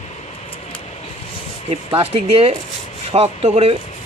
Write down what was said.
এই প্লাস্টিক দিয়ে শক্ত করে।